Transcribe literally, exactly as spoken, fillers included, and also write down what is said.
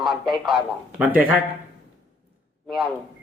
มันใจปานนั้น มันใจคัก แม่น